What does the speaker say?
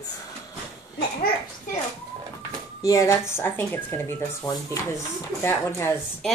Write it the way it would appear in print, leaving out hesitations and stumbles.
It hurts too. Yeah, that's. I think it's going to be this one because that one has.